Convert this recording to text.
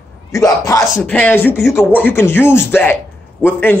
You got pots and pans. You can use that within.